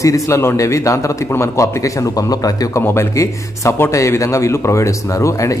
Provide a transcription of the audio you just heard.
సిరీస్లలో ఉండేవి. దాని తర్వాత ఇప్పుడు మనకు అప్లికేషన్ రూపంలో ప్రతి ఒక్క మొబైల్ కి సపోర్ట్ అయ్యే విధంగా వీళ్ళు ప్రొవైడ్ చేస్తున్నారు. అండ్.